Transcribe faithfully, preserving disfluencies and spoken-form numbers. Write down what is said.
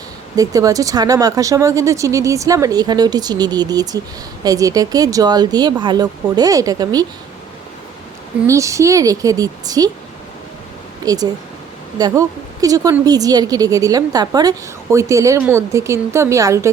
দেখতে পাচ্ছ ছানা মাখার সময় কিন্তু চিনি দিয়েছিলাম, আর এখানেও একটু চিনি দিয়ে দিয়েছি। এই যে এটাকে জল দিয়ে ভালো করে এটাকে আমি মিশিয়ে রেখে দিচ্ছি। এই যে দেখো কিছুক্ষণ ভিজিয়ে আর কি রেখে দিলাম। তারপরে ওই তেলের মধ্যে কিন্তু আমি আলুটা।